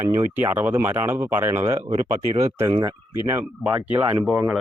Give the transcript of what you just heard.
560 മരമാണ് ഇപ്പോൾ പറയണത്. ഒരു 10-20 തെങ്ങ്, പിന്നെ ബാക്കിയുള്ള അനുഭവങ്ങൾ.